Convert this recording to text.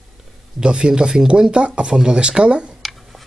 250 a fondo de escala.